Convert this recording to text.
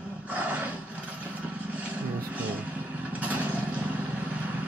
That's cool.